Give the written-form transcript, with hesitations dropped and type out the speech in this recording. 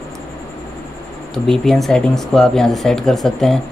तो VPN settings को आप यहाँ से सेट कर सकते हैं।